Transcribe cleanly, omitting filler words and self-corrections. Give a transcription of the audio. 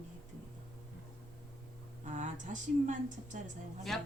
아, 자신만 첩자를 사용하면.